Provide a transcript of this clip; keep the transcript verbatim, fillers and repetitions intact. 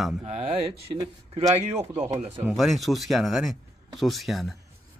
Ha, tishini kuragi yo'q, xudo xohlasa. Buni qarang, so'skani qarang, so'skani.